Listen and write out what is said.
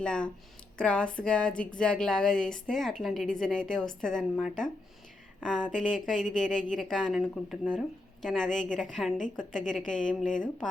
ఇలా క్రాస్గా జిగ్జాగ్ లాగా చేస్తే అట్లాంటి డిజైన్ అయితే వస్తుంది అనమాట. తెలియక ఇది వేరే గిరక అని అనుకుంటున్నారు, కానీ అదే గిరక అండి, కొత్త గిరక ఏం లేదు.